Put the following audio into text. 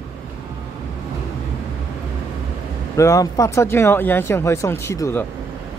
来往8车经由沿线会送7组的。